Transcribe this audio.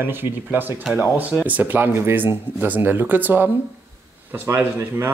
Nicht, wie die Plastikteile aussehen. Ist der Plan gewesen, das in der Lücke zu haben? Das weiß ich nicht mehr.